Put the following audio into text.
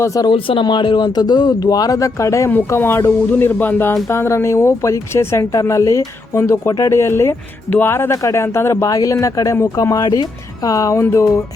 ಹೊಸ ರೂಲ್ಸನ್ನು ಮಾಡಿರುವಂಥದ್ದು. ದ್ವಾರದ ಕಡೆ ಮುಖ ಮಾಡುವುದು ನಿರ್ಬಂಧ ಅಂತ. ಅಂದ್ರೆ ನೀವು ಪರೀಕ್ಷೆ ಸೆಂಟರ್ನಲ್ಲಿ ಒಂದು ಕೊಠಡಿಯಲ್ಲಿ ದ್ವಾರದ ಕಡೆ ಅಂತಂದರೆ ಬಾಗಿಲಿನ ಕಡೆ ಮುಖ ಮಾಡಿ ಒಂದು.